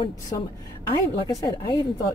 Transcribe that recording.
Like I said, I even thought.